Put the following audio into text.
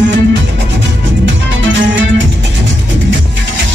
(no speech)